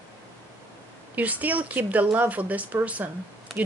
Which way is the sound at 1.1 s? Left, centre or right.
Right.